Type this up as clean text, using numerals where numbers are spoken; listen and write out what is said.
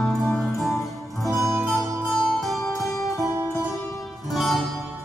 (no speech)